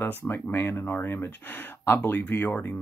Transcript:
us make man in our image. I believe he already